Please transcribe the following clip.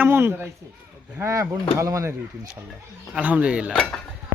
কেমন? হ্যাঁ বোন, ভালো মানের ইট ইনশাল্লাহ। আলহামদুলিল্লাহ।